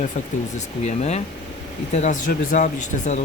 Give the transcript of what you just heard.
Efekty uzyskujemy. I teraz, żeby zabić te